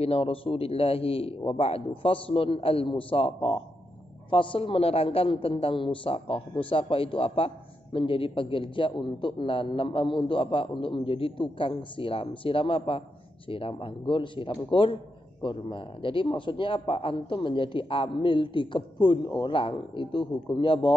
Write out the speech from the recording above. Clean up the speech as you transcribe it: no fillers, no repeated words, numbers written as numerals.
Rasulillahi wa ba'du. Faslun al-musaqah. Fasl menerangkan tentang musaqah. Musaqah itu apa? Menjadi pekerja untuk nanam, untuk apa? Untuk menjadi tukang siram. Siram apa? Siram anggur, siram kurma. Jadi maksudnya apa? Antum menjadi amil di kebun orang itu hukumnya